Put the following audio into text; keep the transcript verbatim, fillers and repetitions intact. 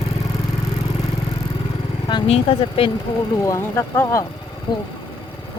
ฝั่งนี้ก็จะเป็นภูหลวงแล้วก็ภู